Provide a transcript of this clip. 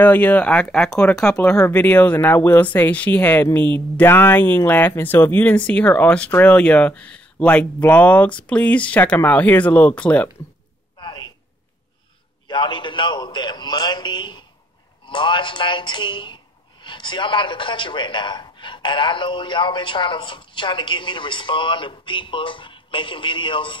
I caught a couple of her videos, and I will say she had me dying laughing. So if you didn't see her Australia like vlogs, please check them out. Here's a little clip. Y'all need to know that Monday, March 19th, see, I'm out of the country right now, and I know y'all been trying to get me to respond to people making videos.